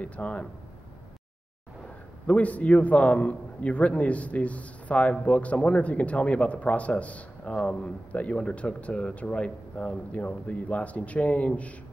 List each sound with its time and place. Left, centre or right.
0.0 s speech: left
2.2 s speech: left